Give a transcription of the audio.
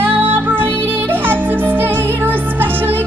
Celebrated heads of state or especially.